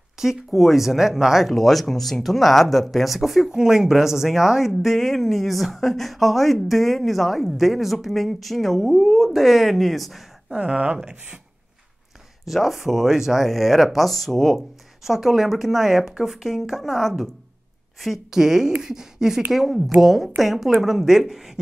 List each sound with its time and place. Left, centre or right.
0.2 s speech: centre
10.5 s speech: right
12.4 s speech: centre
15.0 s a woman's voice: centre